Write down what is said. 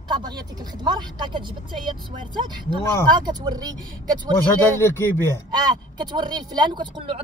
حقا باغية ديك الخدمة، راه حقا كتجبد حتى هي تصويرتك، حقا كتوري واش هذا اللي كيبيع؟ كتوري الفلان وكتقول له.